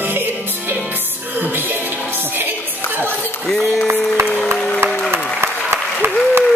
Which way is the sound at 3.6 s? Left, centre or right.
Centre.